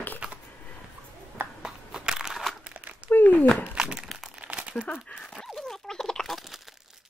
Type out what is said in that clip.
Whee!